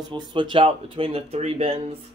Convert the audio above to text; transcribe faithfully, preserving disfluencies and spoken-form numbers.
We'll switch out between the three bins.